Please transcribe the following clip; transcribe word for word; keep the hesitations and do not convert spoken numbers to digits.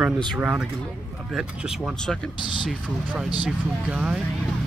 Turn this around a, a bit, just one second. Seafood, fried seafood guy.